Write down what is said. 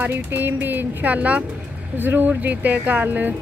हमारी टीम भी इंशाल्लाह ज़रूर जीते कल।